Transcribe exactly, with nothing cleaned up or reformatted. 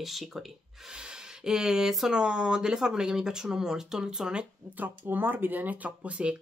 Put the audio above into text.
Chicory. E sono delle formule che mi piacciono molto, non sono né troppo morbide né troppo secche.